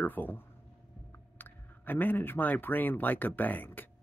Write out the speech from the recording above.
I manage my brain like a bank.